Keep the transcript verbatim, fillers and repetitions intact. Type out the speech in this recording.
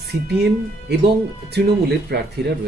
CPM এবং তৃণমূলের প্রার্থীরা রয়েছে।